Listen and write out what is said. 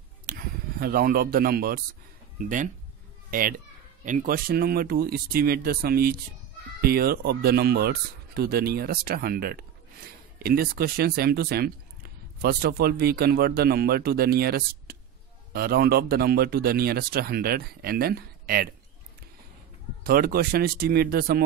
Round off the numbers, then add. In question number 2, estimate the sum each pair of the numbers to the nearest 100. In this question, same to same. First of all, we convert the number to the nearest, round off the number to the nearest 100 and then add. Third question, estimate the sum.